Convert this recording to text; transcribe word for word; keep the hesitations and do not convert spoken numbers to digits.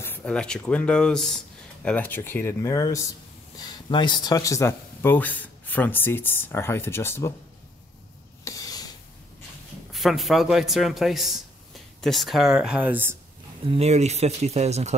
Electric windows, electric heated mirrors. Nice touch is that both front seats are height adjustable. Front fog lights are in place. This car has nearly fifty thousand kilometers.